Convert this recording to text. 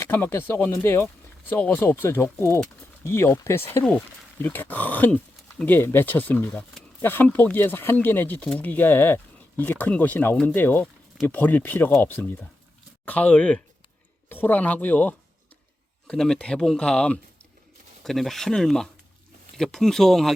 새까맣게 썩었는데요. 썩어서 없어졌고 이 옆에 새로 이렇게 큰 게 맺혔습니다. 그러니까 한 포기에서 한 개 내지 두 개가 이게 큰 것이 나오는데요. 이게 버릴 필요가 없습니다. 가을 토란하고요. 그 다음에 대봉감, 그 다음에 하늘마 이렇게 풍성하게.